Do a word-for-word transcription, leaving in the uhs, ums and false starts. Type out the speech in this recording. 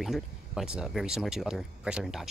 hundred, but it's uh, very similar to other Chrysler and Dodge.